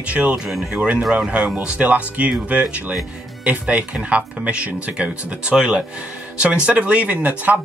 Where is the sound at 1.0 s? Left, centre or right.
Centre.